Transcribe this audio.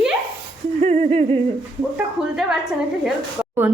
ওটা খুলতে পারছে না, একটু হেল্প।